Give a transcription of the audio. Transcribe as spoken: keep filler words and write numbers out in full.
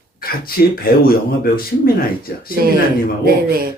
같이 배우, 영화 배우 신민아 있죠. 신민아님하고 네, 네.